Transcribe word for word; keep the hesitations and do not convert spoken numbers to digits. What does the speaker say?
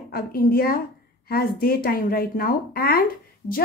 अब India has day time right now and.